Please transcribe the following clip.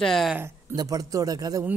இந்த படத்தோட கதை.